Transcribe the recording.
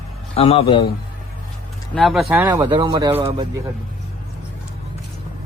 આમ આપે હવે. અને આપણે સાયણા વધારવા માટે હાલો આ બાજુ દેખાડજો.